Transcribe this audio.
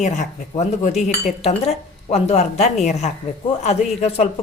ನೀರು ಹಾಕಬೇಕು. ಒಂದು ಗೋಧಿ ಹಿಟ್ಟಿತ್ತಂದ್ರೆ ಒಂದು ಅರ್ಧ ನೀರು ಹಾಕಬೇಕು. ಅದು ಈಗ ಸ್ವಲ್ಪ.